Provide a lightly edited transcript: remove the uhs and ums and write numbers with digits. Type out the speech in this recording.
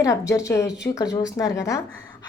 మీరు అబ్జర్వ్ చేయొచ్చు. ఇక్కడ చూస్తున్నారు కదా.